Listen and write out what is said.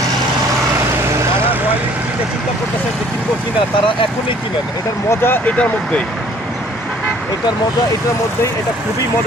যারা রয়্যাল এনফিল্ডে চিন্তা করতেছেন যে কিনবো কিনা, তারা এখনই কিনেন। এটার মজা এটার মধ্যেই, এটার মজা এটার মধ্যেই, এটা খুবই মজা।